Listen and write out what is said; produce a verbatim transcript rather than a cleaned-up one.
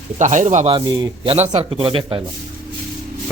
इथं आहे रे बाबा, आम्ही येणार सारखं तुला भेटायला.